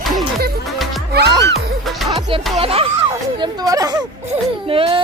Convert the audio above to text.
ว้าว เตรียมตัวนะ เตรียมตัวนะ หนึ่ง